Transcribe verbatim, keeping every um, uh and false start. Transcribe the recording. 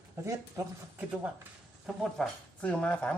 อาทิตย์ลองคิดดูว่าสมมติว่าซื้อมาสาม